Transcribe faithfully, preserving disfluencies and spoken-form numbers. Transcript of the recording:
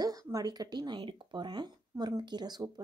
வடிகட்டி நான் எடுக்க போகிறேன் முருங்கைக்கீரை சூப்.